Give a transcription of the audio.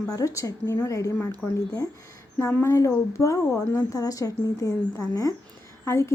Sambar ಚಟ್ನಿನೂ ready ಮಾಡ್ಕೊಂಡಿದ್ದೆ. ನಮ್ಮನೇಲಿ ಒಬ್ಬ ಒಂದೊಂದು ಥರ ಚಟ್ನಿ ತಿಂತಾನೆ. ಅದಕ್ಕೆ.